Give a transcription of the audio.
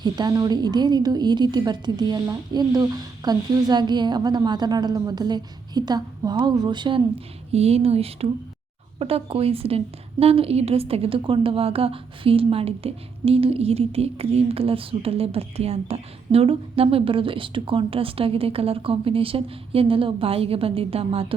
ಹಿತ ನೋಡಿ, ಇದೇನಿದು ಈ ರೀತಿ ಬರ್ತಿದ್ದೀಯಲ್ಲ ಎಂದು ಕನ್ಫ್ಯೂಸ್ ಆಗಿ ಅವನ ಮಾತನಾಡಲು ಮೊದಲೇ ಹಿತ, ವಾವ್ ರೋಷನ್, ಏನು ಇಷ್ಟು, what a coincident. ನಾನು ಈ ಡ್ರೆಸ್ ತೆಗೆದುಕೊಂಡವಾಗ ಫೀಲ್ ಮಾಡಿದ್ದೆ, ನೀನು ಈ ರೀತಿ ಕ್ರೀಮ್ ಕಲರ್ ಸೂಟಲ್ಲೇ ಬರ್ತೀಯಾ ಅಂತ. ನೋಡು, ನಮ್ಮಿಬ್ಬರದು ಎಷ್ಟು ಕಾಂಟ್ರಾಸ್ಟ್ ಆಗಿದೆ ಕಲರ್ ಕಾಂಬಿನೇಷನ್ ಎನ್ನಲು ಬಾಯಿಗೆ ಬಂದಿದ್ದ ಮಾತು.